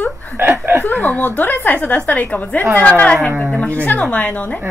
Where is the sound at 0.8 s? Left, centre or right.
Left.